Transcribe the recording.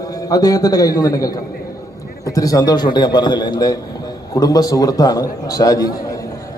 അദ്ദേഹത്തിന്റെ കയ്യിൽ നിന്ന് തന്നെ കേൾക്കാം. ഒത്തിരി സന്തോഷമുണ്ട്. ഞാൻ പറഞ്ഞില്ല, എന്റെ കുടുംബ സുഹൃത്താണ് ഷാജി.